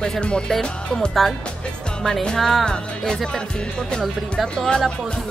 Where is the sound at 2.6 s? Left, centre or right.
Left.